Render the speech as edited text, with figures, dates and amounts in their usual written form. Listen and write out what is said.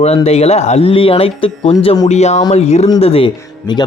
குழந்தைகளை அள்ளி அணைத்து கொஞ்ச முடியாமல் இருந்தது. மிக